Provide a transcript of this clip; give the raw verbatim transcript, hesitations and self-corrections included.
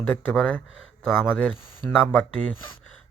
দেখতে পারে। তো আমাদের নাম্বারটি।